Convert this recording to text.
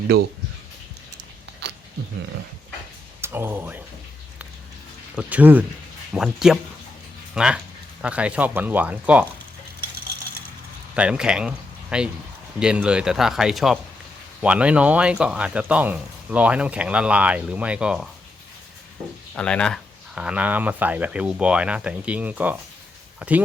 ดู โอ้ย สดชื่น หวานเจี๊ยบ นะ ถ้าใครชอบหวานๆก็ ใส่น้ำแข็งให้เย็นเลย แต่ถ้าใครชอบ หวานน้อยๆ ก็อาจจะต้องรอให้น้ำแข็งละลาย หรือไม่ก็ อะไรนะ หาน้ำมาใส่แบบเฮลซ์บลูบอยนะ แต่จริงๆก็ ทิ้ง